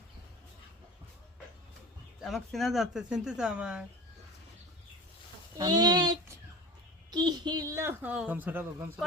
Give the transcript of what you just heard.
আমাকে চেনা যাচ্ছে, চিনতেছ আমার? 1 কিলো। ঘুম ছুটাবো, ঘুম।